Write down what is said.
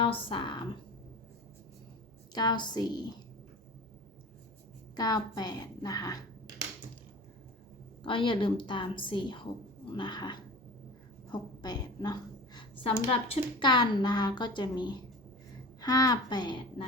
93 94 98 นะคะ ก็อย่าลืมตาม 46 นะคะ 68 เนาะสำหรับชุดกันนะคะก็จะมี 58 นะ